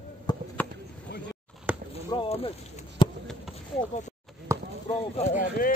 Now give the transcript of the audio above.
Bravo Ahmet. Bravo.